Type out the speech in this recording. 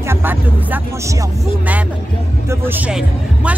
Capable de vous affranchir vous-même de vos chaînes. Moi,